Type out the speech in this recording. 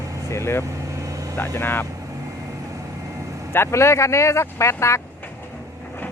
เสียเลิฟ ตะจนาบ จัดไปเลยคันนี้สัก8ตัก